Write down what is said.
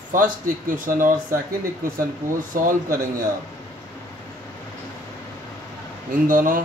First equation और second equation को solve करेंगे आप। इन दोनों।